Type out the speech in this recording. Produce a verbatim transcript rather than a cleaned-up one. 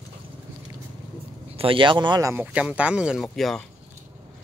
Và giá của nó là một trăm tám mươi nghìn một giò.